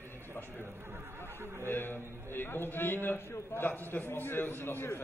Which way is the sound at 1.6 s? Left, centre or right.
Left.